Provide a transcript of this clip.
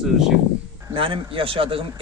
Sığışır. Mənim yaşadığım.